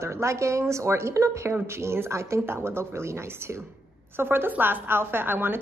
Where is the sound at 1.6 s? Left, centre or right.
Right.